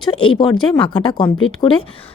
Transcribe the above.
এই পর্যায়ে মাখাটা কমপ্লিট করে।